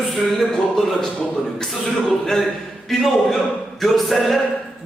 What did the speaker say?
Süreli kodlanarak kodlanıyor. Kısa süreli kodlanıyor. Yani bir ne oluyor? Görseller.